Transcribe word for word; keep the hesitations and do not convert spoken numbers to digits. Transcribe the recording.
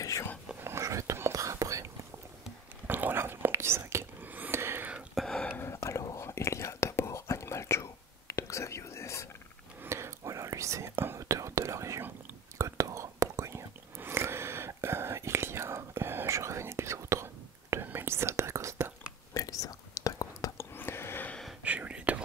Région. Je vais te montrer après. Voilà mon petit sac. Euh, alors, il y a d'abord Animal Joe de Xavier Joseph. Voilà, lui c'est un auteur de la région Côte d'Or, Bourgogne. Euh, il y a euh, Je revenais des autres de Melissa Dacosta. Melissa Dacosta. J'ai eu les deux.